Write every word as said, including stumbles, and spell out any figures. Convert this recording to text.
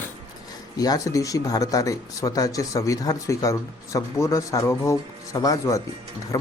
याच दिवशी भारताने स्वतःचे संविधान स्वीकारून संपूर्ण सार्वभौम, समाजवादी, धर्म.